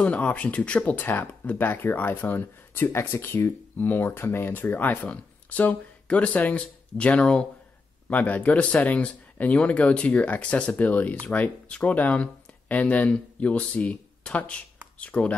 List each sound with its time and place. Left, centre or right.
0.0 s speech: centre